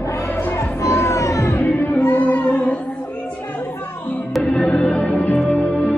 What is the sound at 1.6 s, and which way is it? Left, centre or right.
Music, left.